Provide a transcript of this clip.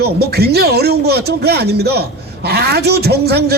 뭐 굉장히 어려운 것 같지만 그게 아닙니다. 아주 정상적.